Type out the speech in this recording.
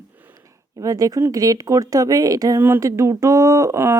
এবার দেখুন গ্রেট করতে হবে। এটার মধ্যে দুটো।